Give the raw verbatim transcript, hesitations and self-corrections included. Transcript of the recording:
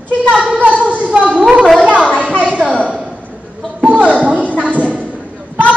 去告诉各处室说如何要来开这个部落的同意咨商权，包。